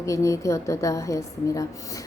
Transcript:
인이 되었도다 하였습니다.